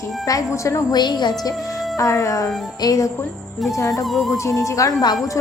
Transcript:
প্রায় গুছানো হয়েই গেছে। আর এই দেখুন বিছানাটা পুরো গুছিয়ে নিয়েছি, কারণ বাবু।